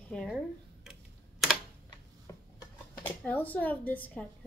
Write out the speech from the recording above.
Hair. I also have this cat.